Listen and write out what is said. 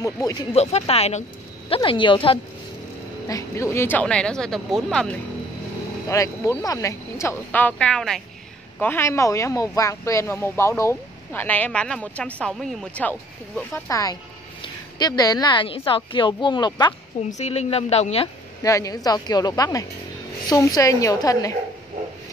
Một bụi thịnh vượng phát tài, nó rất là nhiều thân. Này, ví dụ như chậu này nó rơi tầm 4 mầm này. Chậu này cũng 4 mầm này, những chậu to cao này. Có hai màu nhá, màu vàng tuyền và màu báo đốm. Loại này em bán là 160.000 một chậu, thịnh vượng phát tài. Tiếp đến là những giò kiều vuông Lộc Bắc, vùng Di Linh Lâm Đồng nhá. Đây là những giò kiều Lộc Bắc này, sum xuê nhiều thân này.